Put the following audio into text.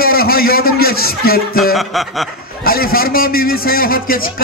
Nigoraxon yodimga tushib ketdi. Ali Farmon bibi sayohatga chiqqan.